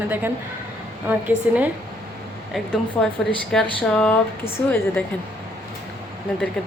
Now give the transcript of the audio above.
দেখেন আমার কিচেনে একদম পরিষ্কার সব কিছু। এই যে দেখেন আপনাদেরকে।